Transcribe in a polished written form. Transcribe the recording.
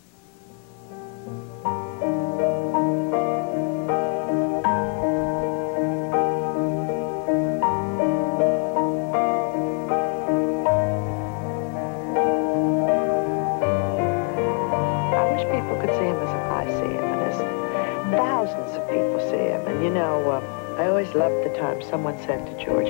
I wish people could see him as I see him and as thousands of people see him. And you know, I always loved the time someone said to George,